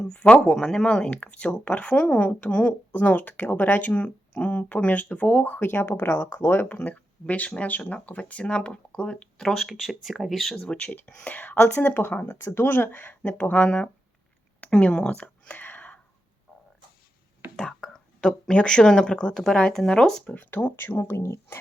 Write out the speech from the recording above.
Вагома, не маленька в цього парфуму, тому, знову ж таки, обираючи поміж двох, я б обрала Chloe, бо в них більш-менш однакова ціна, бо Chloe трошки цікавіше звучить. Але це непогано, це дуже непогана мімоза. Так, то якщо ви, наприклад, обираєте на розпив, то чому б і ні?